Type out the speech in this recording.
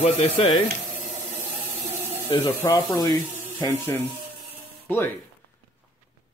What they say is a properly tensioned blade.